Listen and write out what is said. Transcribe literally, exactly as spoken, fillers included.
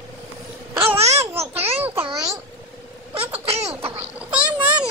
I love the Kong toy. That's a Kong toy. I love.